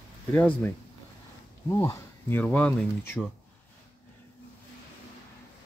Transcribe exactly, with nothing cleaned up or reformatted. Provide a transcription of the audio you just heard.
Грязный, но не рваный, ничего.